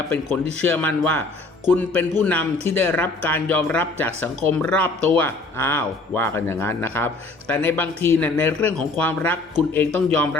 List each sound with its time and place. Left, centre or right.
0.6 s speech: centre